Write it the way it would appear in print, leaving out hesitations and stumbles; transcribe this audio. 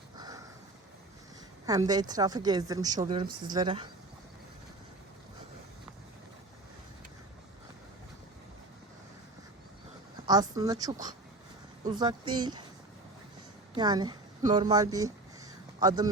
Hem de etrafı gezdirmiş oluyorum sizlere. Aslında çok uzak değil. Yani normal bir adım.